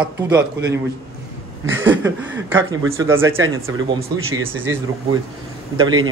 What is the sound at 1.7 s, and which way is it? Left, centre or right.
Speech, right.